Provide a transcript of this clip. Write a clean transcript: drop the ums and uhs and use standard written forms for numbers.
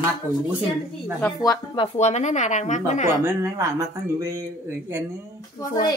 ꞌMặc ꞌcọ dú ꞌsịn. Bả phua ꞌmắn ꞌnặn nả đang ꞌmặc ꞌmắn nả. Bả phua ꞌmắn ꞌnặn đang ꞌmặc ꞌmắn dú ꞌvế, Yên ꞌnị.